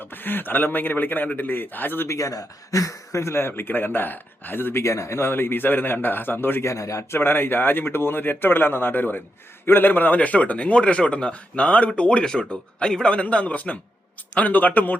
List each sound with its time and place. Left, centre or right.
0.0 s speech: left
2.0 s speech: left
4.8 s speech: left
6.7 s a man's voice: left
7.1 s speech: left